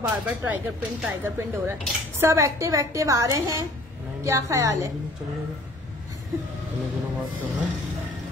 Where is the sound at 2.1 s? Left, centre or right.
Right.